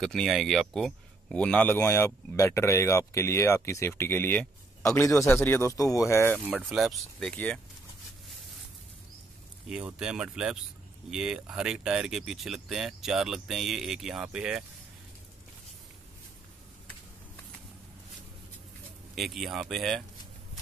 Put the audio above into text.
दिक्कत नहीं आएगी आपको। वो ना लगवाएं आप, बेटर रहेगा आपके लिए, आपकी सेफ्टी के लिए। अगली जो एसेसरी है दोस्तों वो है मड फ्लैप्स। देखिए ये होते हैं मड फ्लैप्स, ये हर एक टायर के पीछे लगते हैं, चार लगते हैं। ये एक यहाँ पे है, एक यहाँ पे है।